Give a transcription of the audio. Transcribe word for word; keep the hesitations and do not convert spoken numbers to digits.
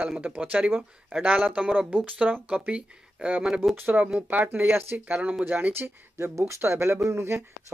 ତାହେଲେ ମୋତେ ପଚାରିବ। ଏଇଟା ହେଲା ତୁମର ବୁକ୍ସର କପି, ମାନେ ବୁକ୍ସର ମୁଁ ପାର୍ଟ ନେଇ ଆସିଛି, କାରଣ ମୁଁ ଜାଣିଛି ଯେ ବୁକ୍ସ ତ ଆଭେଲେବୁଲ୍ ନୁହେଁ।